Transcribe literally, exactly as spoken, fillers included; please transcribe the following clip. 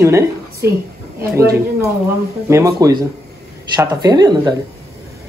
Né? Sim. E agora de novo, vamos fazer. Mesma coisa. Chá tá fervendo, Natália.